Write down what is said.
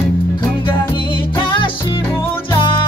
건강히 다시 보자.